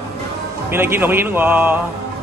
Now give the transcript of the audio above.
มีอะไรกินหรอไม่กินหรอ